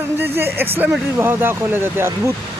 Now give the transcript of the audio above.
म्हणजे जे एक्सक्लेमेटरी भाव दाखवले जाते, अद्भुत.